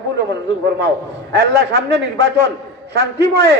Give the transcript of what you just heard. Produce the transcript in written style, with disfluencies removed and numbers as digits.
মঞ্জুর ফরমাও। আল্লাহ, সামনে নির্বাচন শান্তিময়।